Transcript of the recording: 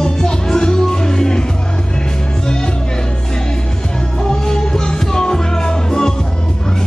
Talk to me so you can see, oh, what's going on.